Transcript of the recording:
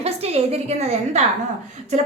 Manifest ചെയ്തിരിക്കുന്നത് എന്താണോ, ചില.